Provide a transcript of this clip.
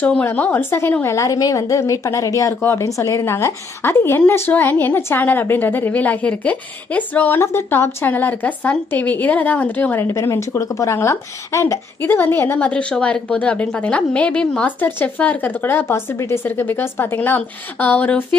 Show மூலமாக once again உங்க எல்லாருமே வந்து மீட் பண்ண ரெடியாக இருக்கும் அப்படின்னு சொல்லியிருந்தாங்க. அது என்ன ஷோ அண்ட் என்ன சேனல் அப்படின்றது ரிவீல் ஆகியிருக்கு. Is one of the top சேனலாக இருக்க சன் டிவி இதில் தான் வந்துட்டு இவங்க ரெண்டு பேரும் என்ட்ரி கொடுக்க போறாங்களாம். அண்ட் இது வந்து எந்த மாதிரி ஷோவாக இருக்க போகுது அப்படின்னு பார்த்தீங்கன்னா, மேபி மாஸ்டர் செஃப்பாக இருக்கிறது கூட பாசிபிலிட்டிஸ் இருக்குது. Because பார்த்தீங்கன்னா ஒரு ஃபியூ